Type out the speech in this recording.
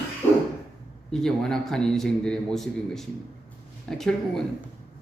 이게 완악한 인생들의 모습인 것입니다. 결국은.